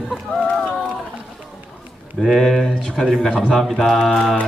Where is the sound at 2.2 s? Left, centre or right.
Centre.